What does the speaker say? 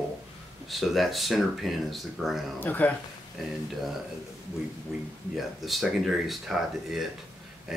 So that center pin is the ground. Okay. And yeah, the secondary is tied to it.